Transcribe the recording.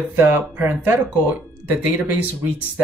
With the parenthetical, the database reads